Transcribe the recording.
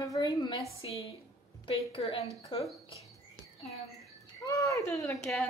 I'm a very messy baker and cook. Oh, I did it again.